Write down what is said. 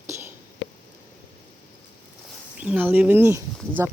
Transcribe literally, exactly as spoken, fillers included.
Наливні.